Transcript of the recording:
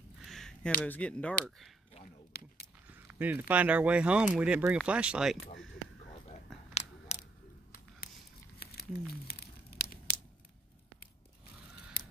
Yeah, but it was getting dark. Well, I know. We needed to find our way home. We didn't bring a flashlight. Probably take the car back if we wanted to.